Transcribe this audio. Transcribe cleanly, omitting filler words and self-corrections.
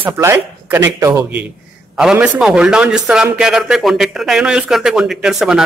Supply connect होगी। अब हम इसमें होल्ड डाउन जिस तरह हम क्या करते हैं कॉन्टेक्टर का यूज करते हैं, कॉन्टेक्टर से बना।